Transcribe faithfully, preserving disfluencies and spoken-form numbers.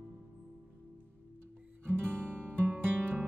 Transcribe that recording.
(no speech)